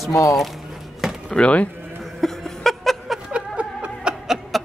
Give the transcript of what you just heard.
Small. Really?